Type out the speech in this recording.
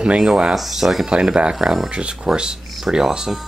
Mango app, so I can play in the background, which is of course pretty awesome.